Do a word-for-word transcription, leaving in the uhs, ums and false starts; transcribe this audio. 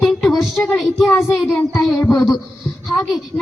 ಎಂಟು ವರ್ಷಗಳ ಇತಿಹಾಸ ಇದೆ ಅಂತ ಹೇಳ್ಬೋದು. ಹಾಗೆ.